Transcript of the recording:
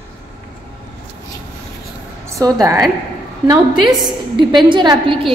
So that now this debenture application.